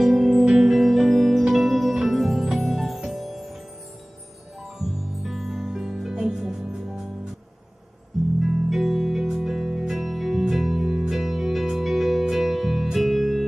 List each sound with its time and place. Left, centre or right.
0.0 s music: centre
0.5 s music: centre
0.7 s music: centre
4.7 s music: centre
8.5 s music: centre